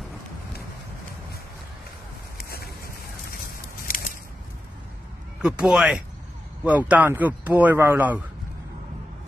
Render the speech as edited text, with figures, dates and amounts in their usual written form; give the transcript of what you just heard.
Good boy. Well done. Good boy, Rolo.